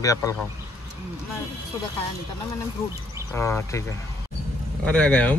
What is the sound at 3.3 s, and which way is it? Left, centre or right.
Speech, centre.